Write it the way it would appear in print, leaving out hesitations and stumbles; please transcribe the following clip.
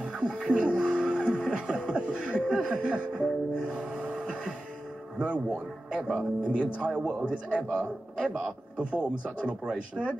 No one ever in the entire world has ever, ever performed such an operation.